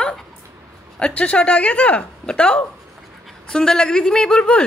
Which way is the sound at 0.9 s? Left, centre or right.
Centre.